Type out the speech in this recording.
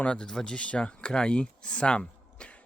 Ponad 20 krajów sam.